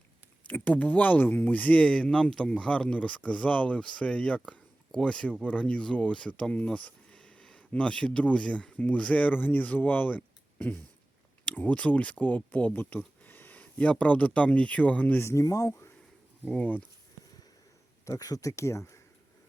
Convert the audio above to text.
Побували в музеї, нам там гарно розказали все, як Косів організовувався. Там у нас наші друзі музей організували гуцульського побуту. Я, правда, там нічого не знімав. От. Так що таке.